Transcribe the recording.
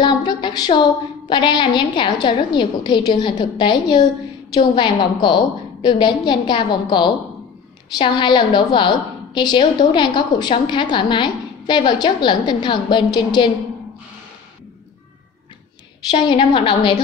Long rất đắt show và đang làm giám khảo cho rất nhiều cuộc thi truyền hình thực tế như Chuông vàng vọng cổ, Đường đến danh ca vọng cổ. Sau hai lần đổ vỡ, nghệ sĩ ưu tú đang có cuộc sống khá thoải mái về vật chất lẫn tinh thần bên Trinh Trinh. Sau nhiều năm hoạt động nghệ thuật.